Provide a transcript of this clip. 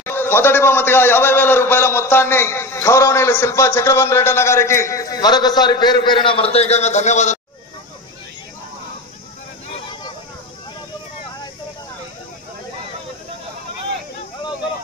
మొదటి బహుమతిగా 50,000 రూపాయల మొత్తాన్ని గౌరవనీయులు శిల్పా చక్రపాణి రెడ్డి అన్న గారికి మరొకసారి పేరు పేరున ప్రత్యేకంగా ధన్యవాదాలు.